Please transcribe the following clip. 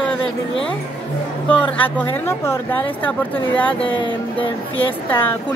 De Vervilliers por acogernos, por dar esta oportunidad de fiesta.